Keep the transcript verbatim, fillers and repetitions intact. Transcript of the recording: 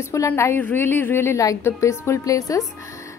And I really really like the peaceful places.